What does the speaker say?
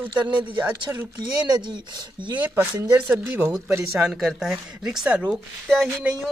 उतरने दीजिए। अच्छा रुकिए ना जी, ये पैसेंजर सब भी बहुत परेशान करता है, रिक्शा रोकता ही नहीं हूँ।